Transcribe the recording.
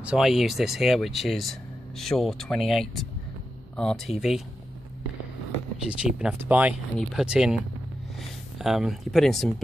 So I use this here, which is Sure 28 RTV, which is cheap enough to buy, and you put in some